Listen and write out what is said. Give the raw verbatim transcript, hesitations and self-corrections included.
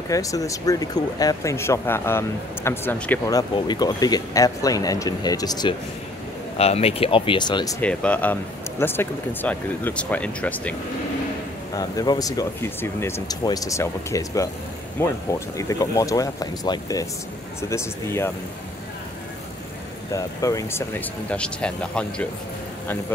Okay, so this really cool airplane shop at um, Amsterdam Schiphol Airport. We've got a big airplane engine here just to uh, make it obvious that it's here. But um, let's take a look inside because it looks quite interesting. Um, they've obviously got a few souvenirs and toys to sell for kids, but more importantly, they've got model airplanes like this. So this is the, um, the Boeing seven eight seven dash ten, the hundredth anniversary.